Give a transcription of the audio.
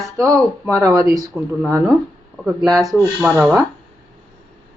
గ్లాస్తో ఉప్మా రవ్వ తీసుకుంటున్నాను. ఒక గ్లాసు ఉప్మా రవ్వ.